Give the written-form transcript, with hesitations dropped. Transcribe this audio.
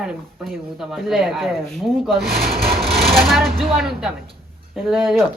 પછી હું તમારે એટલે કે હું શું કરું? તમારે જ જોવાનું ને તમે. એટલે જો.